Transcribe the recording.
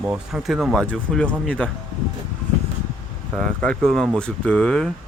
뭐 상태는 아주 훌륭합니다. 자, 깔끔한 모습들.